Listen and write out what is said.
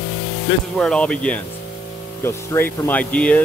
This is where it all begins. Go straight from ideas.